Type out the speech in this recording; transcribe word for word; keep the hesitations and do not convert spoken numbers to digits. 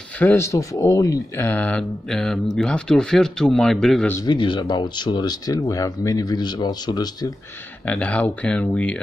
First of all, uh, um, you have to refer to my previous videos about solar still. We have many videos about solar still and how can we.